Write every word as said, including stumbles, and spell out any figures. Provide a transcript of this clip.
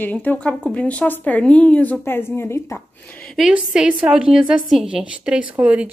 Então, eu acabo cobrindo só as perninhas, o pezinho ali e tal. Veio seis fraldinhas assim, gente. Três coloridinhas.